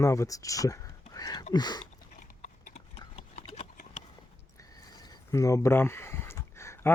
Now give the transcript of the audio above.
Nawet trzy. Dobra.